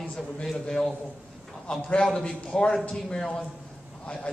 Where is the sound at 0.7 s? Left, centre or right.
Centre.